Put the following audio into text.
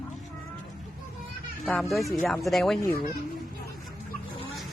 ตามด้วยสีดำแสดงว่าหิว